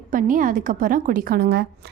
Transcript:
பண்ணி அதுக்கப்புறம் குடிக்கணுங்க.